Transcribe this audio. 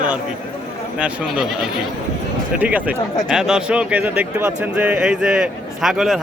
আর কি, না সুন্দর আর কি। তো ঠিক আছে। হ্যাঁ দর্শক, এই যে দেখতে পাচ্ছেন যে এই যে ছাগলের।